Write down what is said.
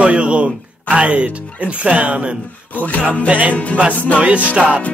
Steuerung, Alt, entfernen, Programm beenden, was Neues starten.